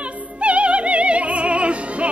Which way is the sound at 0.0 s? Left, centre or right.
Right.